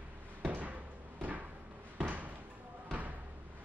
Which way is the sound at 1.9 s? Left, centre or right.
Right.